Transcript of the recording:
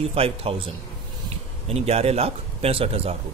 65,000, यानी 11,65,000 रुपये।